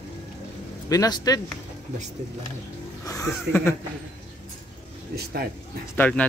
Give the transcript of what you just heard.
Binasted. Busted lahat. Testing natin. Start. Start natin.